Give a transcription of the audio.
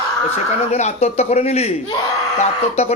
সেখানে জন্য আত্মহত্যা করে নিলি? তা আত্মহত্যা করে।